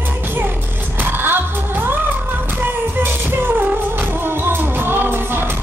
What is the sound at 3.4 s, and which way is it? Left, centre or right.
Music, right.